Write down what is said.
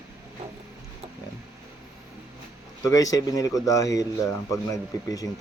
Yan. Ito guys ay binili ko dahil pag nagpi-fishing.